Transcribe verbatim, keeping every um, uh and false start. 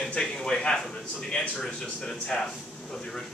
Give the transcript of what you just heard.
And taking away half of it. So the answer is just that it's half of the original.